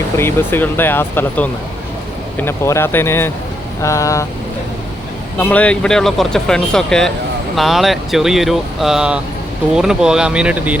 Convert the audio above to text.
Free ബസ്സുകളുടെ ആ സ്ഥലത്തുനിന്ന്. പിന്നെ പോരാത്തതിന് നമ്മൾ ഇവിടെയുള്ള കുറച്ച് ഫ്രണ്ട്സൊക്കെ നാളെ ചെറിയൊരു ടൂറിന് പോകാൻ വേണ്ടിയിട്ട്.